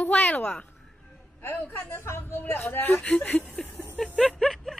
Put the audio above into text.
坏了吧？哎呦，我看那汤喝不了的。